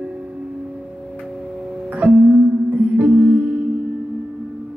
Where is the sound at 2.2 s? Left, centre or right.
Right.